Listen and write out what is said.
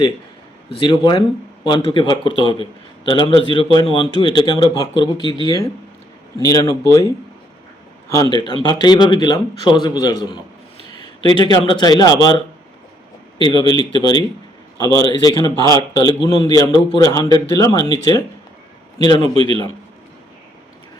0.12কে ভাগ করতে হবে। তাহলে আমরা 0.12 এটাকে আমরা ভাগ করব কি দিয়ে? 99 100। আমি ভাগটা এইভাবে দিলাম সহজে বোঝার জন্য। তো এটাকে আমরা চাইলে আবার এইভাবে লিখতে পারি। আবার এই যে এখানে ভাগ, তাহলে গুণন দিয়ে আমরা উপরে 100 দিলাম আর নিচে 99 দিলাম।